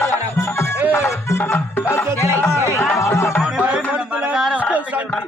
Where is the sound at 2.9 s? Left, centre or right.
Left.